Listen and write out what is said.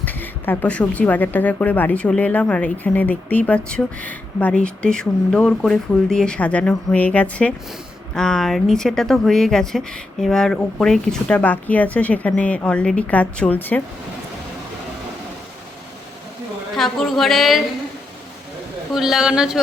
তারপর সবজি বাজার টাজার করে বাড়ি চলে এলাম। আর এখানে দেখতেই পাচ্ছ বাড়িতে সুন্দর করে ফুল দিয়ে সাজানো হয়ে গেছে। আর নিচেরটা তো হয়ে গেছে, এবার ওপরে কিছুটা বাকি আছে, সেখানে অলরেডি কাজ চলছে। ঠাকুর ঘরের ফুল লাগানো।